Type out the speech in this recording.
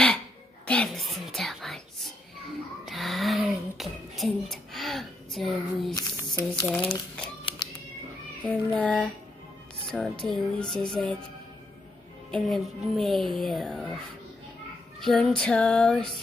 And the salty Reese's egg in the middle. Toast.